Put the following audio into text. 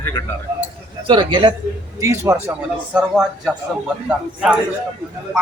हे घडणार आहे. सर, गेल्या 30 वर्षामध्ये सर्वात जास्त मतदान 66.